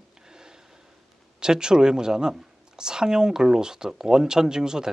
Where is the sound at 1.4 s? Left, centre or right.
Centre.